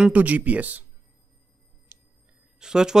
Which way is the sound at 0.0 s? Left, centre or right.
Right.